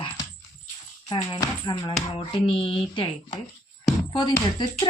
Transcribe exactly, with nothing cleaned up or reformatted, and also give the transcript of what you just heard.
അപ്പം അങ്ങനെ നമ്മൾ നോട്ട് നീറ്റായിട്ട് പൊതിഞ്ഞെടുത്ത്. ഇത്ര.